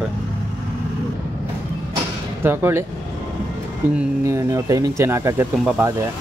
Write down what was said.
ತಗೊಳ್ಳಿ. ಇನ್ನು ನೀವು ಟೈಮಿಂಗ್ ಚೈನ್ ಹಾಕೋಕ್ಕೆ ತುಂಬ ಬಾಧೆ.